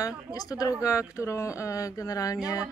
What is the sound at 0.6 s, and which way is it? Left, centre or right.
Speech, left.